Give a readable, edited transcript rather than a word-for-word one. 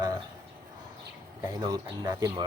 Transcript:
Gaya ng ano natin, mga